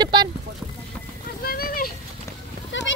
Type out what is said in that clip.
Depan.